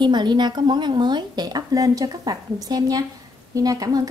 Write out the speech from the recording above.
Khi mà Lina có món ăn mới để up lên cho các bạn cùng xem nha. Lina cảm ơn.